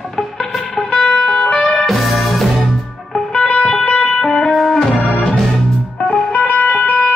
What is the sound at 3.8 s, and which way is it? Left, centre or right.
Music, left.